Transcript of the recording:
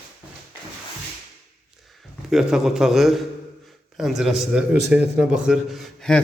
Bu yataq otağı pəncərəsi də öz həyətinə baxır. Həyət.